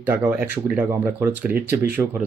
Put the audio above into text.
টাকা, 100 কোটি টাকা আমরা খরচ করি, এর চেয়ে বেশিও খরচ।